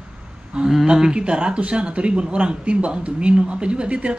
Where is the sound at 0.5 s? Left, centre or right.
Right.